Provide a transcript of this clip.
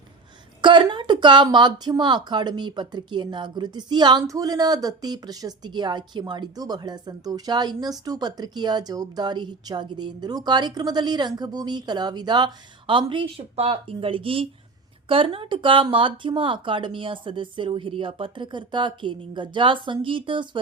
ಕರ್ನಾಟಕ ಮಾಧ್ಯಮ ಅಕಾಡೆಮಿ ಪತ್ರಿಕೆಯನ್ನ ಗುರುತಿಸಿ ಆಂದೋಲನ ದತ್ತಿ ಪ್ರಶಸ್ತಿಗೆ ಆಯ್ಕೆ ಮಾಡಿದ್ದು ಬಹಳ ಸಂತೋಷ. ಇನ್ನಷ್ಟು ಪತ್ರಿಕೆಯ ಜವಾಬ್ದಾರಿ ಹೆಚ್ಚಾಗಿದೆ ಎಂದರು. ಕಾರ್ಯಕ್ರಮದಲ್ಲಿ ರಂಗಭೂಮಿ ಕಲಾವಿದ ಅಂಬರೀಶಪ್ಪ ಇಂಗಳಗಿ, ಕರ್ನಾಟಕ ಮಾಧ್ಯಮ ಅಕಾಡೆಮಿಯ ಸದಸ್ಯರು, ಹಿರಿಯ ಪತ್ರಕರ್ತ ಕೆ ನಿಂಗಜ್ಜ, ಸಂಗೀತ.